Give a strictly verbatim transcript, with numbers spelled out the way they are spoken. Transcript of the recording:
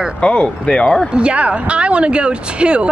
Oh, they are? Yeah. I want to go too.